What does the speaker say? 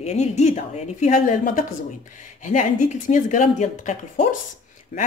يعني لذيذة، يعني فيها المذاق زوين. هنا عندي 300 غرام ديال الدقيق الفورص مع.